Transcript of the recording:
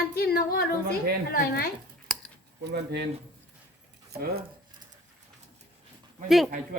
น้ำจิ้มน้องอ้อดูสิอร่อยไหม คุณวันเพ็ญ เออ ไม่มีใครช่วย